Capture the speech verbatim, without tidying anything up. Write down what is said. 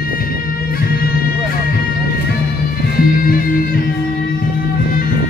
(no speech)